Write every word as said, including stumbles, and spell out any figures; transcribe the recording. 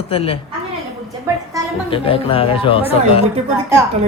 അല്ലേ? അങ്ങനെയല്ല പിടിച്ചേ, ഇവിടെ തലമ. കുട്ടിയൊക്കെ ആകെ ശ്വാസമൊക്കെ. കഴിഞ്ഞിട്ട് ഇപ്പൊ ഇത് കിട്ടണം.